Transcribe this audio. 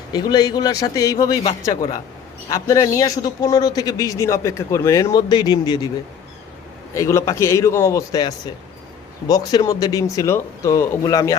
এগুলার সাথে এইভাবেই বাচ্চা করা। আপনারা নিয়ে শুধু 15 থেকে 20 দিন অপেক্ষা করবেন, এর মধ্যেই ডিম দিয়ে দিবে। এইগুলো পাখি এইরকম অবস্থায় আছে, বক্সের মধ্যে ডিম ছিল, তো ওগুলো আমি।